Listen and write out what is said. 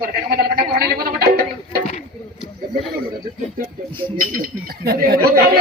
ಗೊತ್ತಾಗ್ಲಿಲ್ಲ.